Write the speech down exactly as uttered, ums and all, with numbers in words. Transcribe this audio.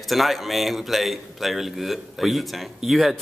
Tonight, I mean, we played played really good. Played Well, you, team. You had.